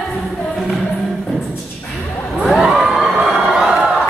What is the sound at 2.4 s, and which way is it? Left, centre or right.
Crowd, centre.